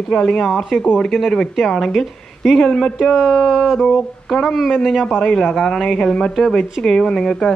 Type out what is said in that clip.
അല്ലെങ്കിൽ RC ഒക്കെ ഓടിക്കുന്ന ഒരു വ്യക്തിയാണെങ്കിൽ ഈ ഹെൽമെറ്റ് നോക്കണം എന്ന് ഞാൻ പറയില്ല. കാരണം ഈ ഹെൽമെറ്റ് വെച്ച് കഴിയുമ്പോൾ നിങ്ങൾക്ക്